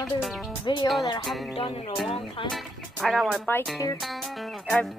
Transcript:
Another video that I haven't done in a long time. I got my bike here. I've